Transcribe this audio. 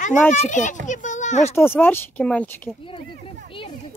Мальчики, вы что, сварщики, мальчики?